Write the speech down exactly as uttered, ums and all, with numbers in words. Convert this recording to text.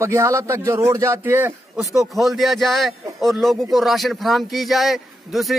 बगियाला तक जो रोड जाती है उसको खोल दिया जाए और लोगों को राशन फराहम की जाए। दूसरी।